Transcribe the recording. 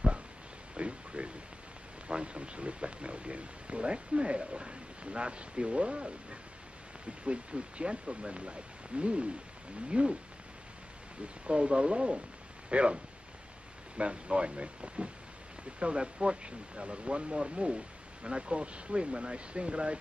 Are you crazy? To find some silly blackmail game. Blackmail? It's nasty word. Between two gentlemen like me and you. It's called a loan. Phelan, this man's annoying me. You tell that fortune teller one more move, and I call Slim and I sing right.